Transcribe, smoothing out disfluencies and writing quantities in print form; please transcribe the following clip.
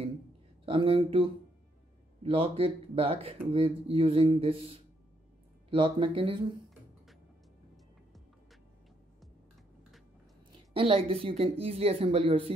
So I'm going to lock it back with using this lock mechanism. And like this, you can easily assemble your